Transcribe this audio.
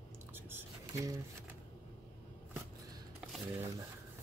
As you can see here. And then